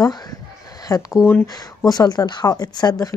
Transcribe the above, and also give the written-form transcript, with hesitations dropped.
هتكون وصلت لحائط سد في.